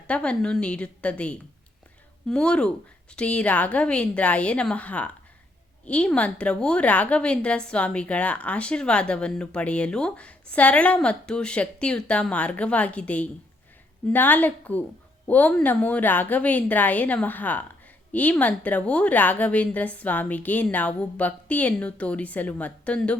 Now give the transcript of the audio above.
ಅರ್ಥವನ್ನು ನೀಡುತ್ತದೆ. 3. ಶ್ರೀ ರಾಘವೇಂದ್ರಾಯ ನಮಃ. ಈ ಮಂತ್ರವು ರಾಘವೇಂದ್ರ ಸ್ವಾಮಿಗಳ ಆಶೀರ್ವಾದವನ್ನು ಪಡೆಯಲು ಸರಳ ಮತ್ತು ಶಕ್ತಿಯುತ ಮಾರ್ಗವಾಗಿದೆ. 4. ಓಂ ನಮೋ ರಾಘವೇಂದ್ರಾಯ ನಮಃ. ಈ ಮಂತ್ರವು ರಾಘವೇಂದ್ರ ಸ್ವಾಮಿಗೆ ನಾವು ಭಕ್ತಿಯನ್ನು ತೋರಿಸಲು ಮತ್ತೊಂದು.